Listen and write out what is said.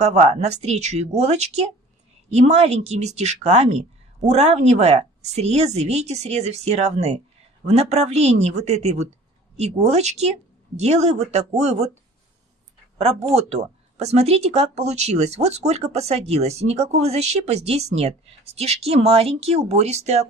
Рукава навстречу иголочке и маленькими стежками, уравнивая срезы, видите, срезы все равны, в направлении вот этой вот иголочки делаю вот такую вот работу. Посмотрите, как получилось. Вот сколько посадилось. И никакого защипа здесь нет. Стежки маленькие, убористые.